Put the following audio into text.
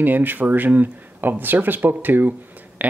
Inch version of the Surface Book 2.